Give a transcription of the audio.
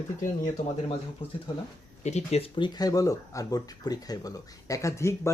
নিয়ে তোমাদের মাঝে উপস্থিত হলাম। এটি টেস্ট পরীক্ষায় বলো আর বোর্ড পরীক্ষায় বলো, একাধিকবার।